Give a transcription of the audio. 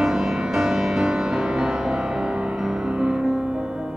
(no speech)